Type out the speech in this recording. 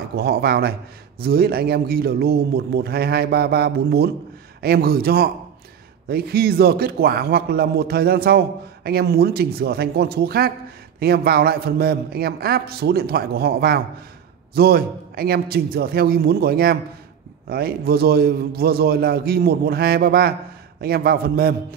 Của họ vào này, dưới là anh em ghi là lô 11223344, anh em gửi cho họ. Đấy, khi giờ kết quả hoặc là một thời gian sau anh em muốn chỉnh sửa thành con số khác thì anh em vào lại phần mềm, anh em áp số điện thoại của họ vào, rồi anh em chỉnh sửa theo ý muốn của anh em. Đấy, vừa rồi là ghi 11233, anh em vào phần mềm.